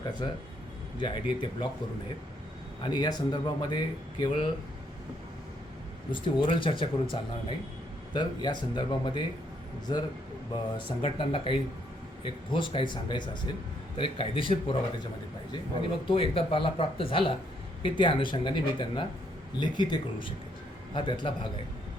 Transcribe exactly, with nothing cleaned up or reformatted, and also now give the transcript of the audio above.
प्रकारचं जे I D आहे ते ब्लॉक करू नयेत आणि या संदर्भामध्ये केवळ नुसती ओरल चर्चा करून चालणार नाही, तर या संदर्भामध्ये जर ब संघटनांना काही एक ठोस काही सांगायचं असेल तर एक कायदेशीर पुरावा त्याच्यामध्ये पाहिजे आणि मग तो एकदा मला प्राप्त झाला की त्या अनुषंगाने मी त्यांना लेखी ते कळवू शकेल. हा त्यातला भाग आहे.